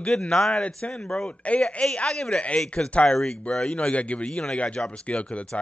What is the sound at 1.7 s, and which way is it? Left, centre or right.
Speech, left.